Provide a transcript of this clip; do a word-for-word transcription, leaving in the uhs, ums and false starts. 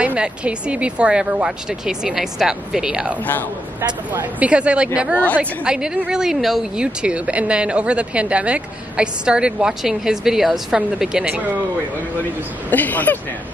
I met Casey before I ever watched a Casey Neistat video. How? That's a flex. Because I like never, Yeah, what? like, I didn't really know YouTube, and then over the pandemic, I started watching his videos from the beginning. Wait, wait, wait, let me, let me just understand.